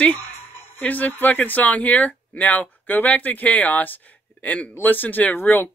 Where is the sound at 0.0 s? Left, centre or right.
Left.